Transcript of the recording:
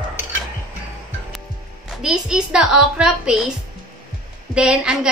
This is the okra paste. Then, I'm